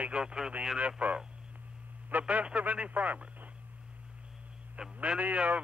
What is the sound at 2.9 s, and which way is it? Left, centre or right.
Speech, right.